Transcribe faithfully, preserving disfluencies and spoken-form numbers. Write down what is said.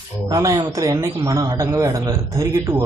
பிராணாயாமத்தில் என்னைக்கும் மனம் அடங்கவே அடங்காது, தறிக்கிட்டு ஓடும்.